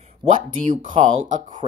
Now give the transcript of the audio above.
What do you call a